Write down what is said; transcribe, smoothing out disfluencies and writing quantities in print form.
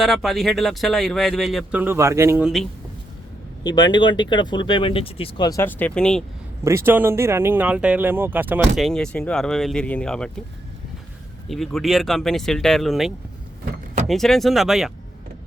ధర 17,25,000 చెప్తుండు, బార్గెనింగ్ ఉంది. ఈ బండి కొంటే ఇక్కడ ఫుల్ పేమెంట్ ఇచ్చి తీసుకోవాలి సార్. స్టెపినీ బ్రిస్టోన్ ఉంది, రన్నింగ్ నాలుగు టైర్లు ఏమో కస్టమర్ చేంజ్ చేసిండు, 60,000 తిరిగింది కాబట్టి. ఇవి good year company సిల్ టైర్లు ఉన్నాయి. ఇన్సూరెన్స్ ఉందా భయ్యా?